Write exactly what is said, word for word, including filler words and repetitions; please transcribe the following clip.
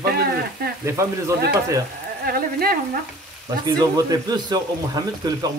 Les femmes, ils les ont dépassés, hein. غلبناهم. Parce qu'ils ont voté plus sur Mohamed que le père.